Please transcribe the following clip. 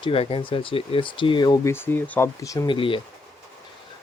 Vacancy আছে, ST, OBC সব কিছু মিলিয়ে।